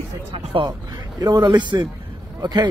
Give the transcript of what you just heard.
Oh, you don't want to listen. Okay.